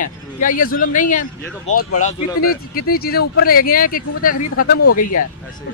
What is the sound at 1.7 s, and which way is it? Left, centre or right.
Speech, left.